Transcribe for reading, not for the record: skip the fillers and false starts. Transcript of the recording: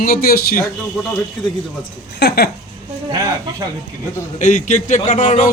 বনগাঁতে এসছি। একদম গোটা ভেটকি দেখিয়ে দেবো আজকে। হ্যাঁ, বিশাল ভেটকি। এই কেক টেক কাটার।